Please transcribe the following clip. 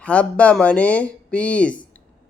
হাব্বা মানে পিস।